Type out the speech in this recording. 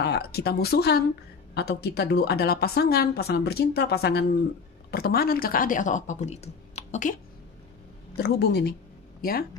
kita musuhan, atau kita dulu adalah pasangan, pasangan bercinta, pasangan pertemanan, kakak adik, atau apapun itu. Oke? Terhubung ini, ya.